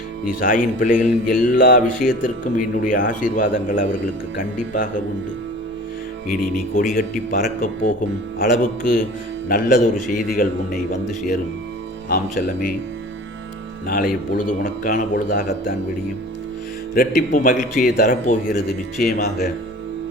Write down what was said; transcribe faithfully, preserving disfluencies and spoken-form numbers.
நீ சாயின் பிள்ளைகளின் எல்லா விஷயத்திற்கும் என்னுடைய ஆசீர்வாதங்கள் அவர்களுக்கு கண்டிப்பாக உண்டு. இனி நீ கொடிகட்டி பறக்கப் போகும் அளவுக்கு நல்லதொரு செய்திகள் உன்னை வந்து சேரும். ஆம் செல்லமே, நாளைய பொழுது உனக்கான பொழுதாகத்தான் விடியும். இரட்டிப்பு மகிழ்ச்சியை தரப்போகிறது நிச்சயமாக.